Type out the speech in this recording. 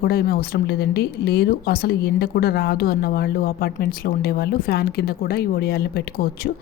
కూడా ఏమీ అవసరం లేదండి. లేదు అసలు ఎండ కూడా రాదు అన్న వాళ్ళు, అపార్ట్మెంట్స్లో ఉండేవాళ్ళు ఫ్యాన్ కింద కూడా ఈ వడియాలను పెట్టుకోవచ్చు.